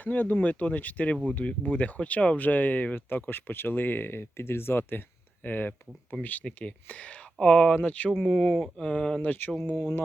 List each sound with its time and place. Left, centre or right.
0.0 s speech: left
8.2 s speech: centre
8.8 s speech: centre